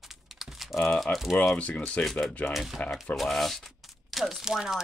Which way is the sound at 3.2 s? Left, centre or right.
Centre.